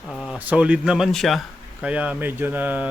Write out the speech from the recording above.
Solid naman siya, kaya medyo na.